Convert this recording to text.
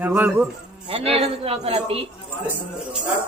నేను ఎందుకు రావుతాను?